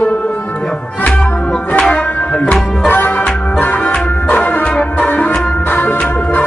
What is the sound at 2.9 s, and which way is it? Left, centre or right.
Music, left.